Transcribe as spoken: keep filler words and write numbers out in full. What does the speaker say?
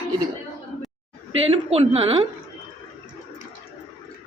ఇది ఇప్పుడు ఎనుపుకుంటున్నాను.